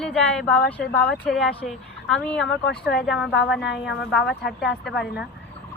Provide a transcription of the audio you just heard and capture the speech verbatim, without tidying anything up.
যায়, বাবা সে বাবা ছেড়ে আসে। আমি আমার কষ্ট হয় যে আমার বাবা নাই, আমার বাবা ছাড়তে আসতে পারে না।